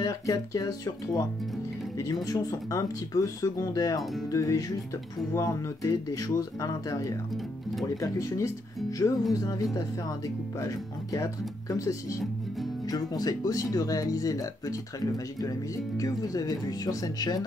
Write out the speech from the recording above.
Faire 4 cases sur 3. Les dimensions sont un petit peu secondaires, vous devez juste pouvoir noter des choses à l'intérieur. Pour les percussionnistes, je vous invite à faire un découpage en 4 comme ceci. Je vous conseille aussi de réaliser la petite règle magique de la musique que vous avez vue sur cette chaîne.